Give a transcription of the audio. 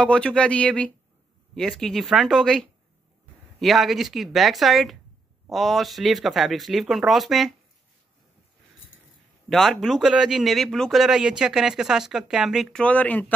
हो चुका है जी ये भी। ये इसकी जी फ्रंट हो गई, ये आगे जिसकी बैक साइड और स्लीव का fabric, sleeve contrast में dark blue colour है जी, navy blue colour है। ये चेक करें, इसके साथ इसका कैमरिक ट्राउजर।